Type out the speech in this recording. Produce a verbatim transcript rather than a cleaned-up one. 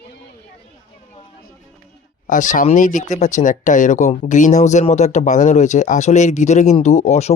আর সামনেই দেখতে পাচ্ছেন একটা এরকম গ্রিন হাউসের মতো একটা বানানো রয়েছে। আসলে এর ভিতরে কিন্তু অসংখ্য।